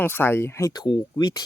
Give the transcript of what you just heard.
ใส่ให้ถูกวิธี